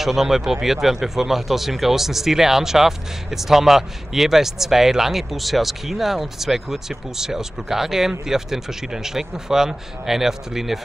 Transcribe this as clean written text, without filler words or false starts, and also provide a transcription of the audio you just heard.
Schon einmal probiert werden, bevor man das im großen Stile anschafft. Jetzt haben wir jeweils zwei lange Busse aus China und zwei kurze Busse aus Bulgarien, die auf den verschiedenen Strecken fahren. Eine auf der Linie